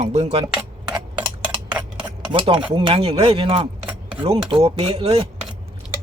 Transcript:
องเบิ่งก่อน บ่ต้องปรุงหยังอีกเลยพี่น้อง ลงตัวเป๊ะเลย